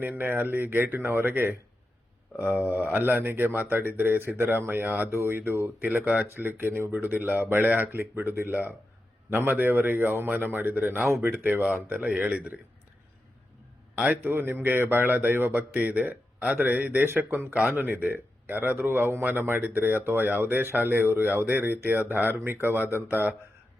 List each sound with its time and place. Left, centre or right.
0.0 s speech: right
13.9 s speech: right